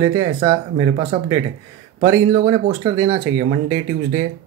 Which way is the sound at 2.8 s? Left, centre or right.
Centre.